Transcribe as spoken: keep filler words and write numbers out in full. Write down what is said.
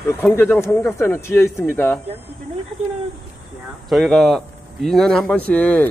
건교정 성적서는 뒤에 있습니다. 영수증을 확인하여 주십시오. 저희가 이 년에 한 번씩.